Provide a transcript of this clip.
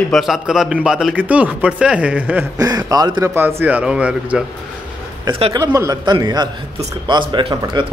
बरसात कर रहा बिन बादल की तू ऊपर से। आज तेरे पास ही आ रहा हूँ मैं, रुक जा। इसका अकेला मन लगता नहीं यार, तो उसके पास बैठना पड़ेगा।